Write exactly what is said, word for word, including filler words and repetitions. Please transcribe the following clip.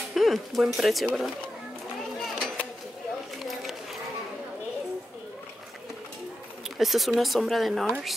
Mm, buen precio, ¿verdad? Esta es una sombra de NARS.